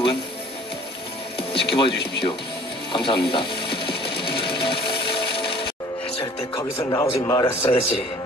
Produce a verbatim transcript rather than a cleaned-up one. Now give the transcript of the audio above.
지켜봐 주십시오. 감사합니다. 절대 거기서 나오지 말았어야지.